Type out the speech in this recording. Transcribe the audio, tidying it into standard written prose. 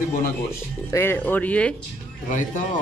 बोना गोश्त। और ये रायता।